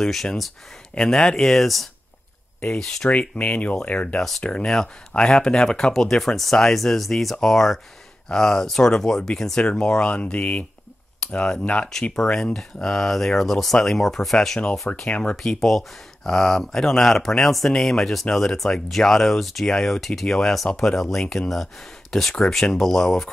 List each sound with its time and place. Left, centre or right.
0.0 s speech: centre
0.9 s speech: centre
3.1 s speech: left
11.2 s a sound: centre
11.6 s speech: left
11.9 s speech: centre
15.0 s speech: left
15.3 s speech: centre